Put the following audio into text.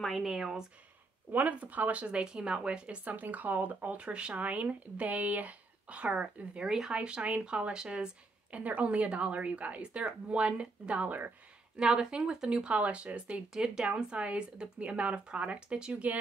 My nails. One of the polishes they came out with is something called Ultrashine. They are very high shine polishes, and they're only $1, you guys. They're $1. Now, the thing with the new polishes, they did downsize the amount of product that you get.